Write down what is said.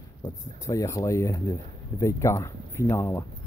Wat 2 jaar geleden de WK finale.